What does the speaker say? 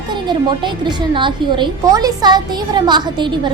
வழக்கறிஞர் மொட்டை கிருஷ்ணன் ஆகியோரை போலீசார் தீவிரமாக தேடி.